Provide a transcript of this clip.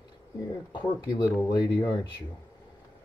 You're a quirky little lady, aren't you?